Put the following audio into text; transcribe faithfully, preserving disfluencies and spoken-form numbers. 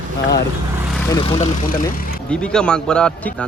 আর এই নে, ফোনটা নে, ফোনটা নে। বিবিকা মাকবারা ঠিক।